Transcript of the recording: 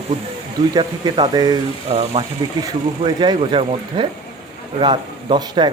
দুপুর 2টা থেকে তাদের মাঠা বিক্রি শুরু হয়ে যায় রোজার মধ্যে, রাত 10টা।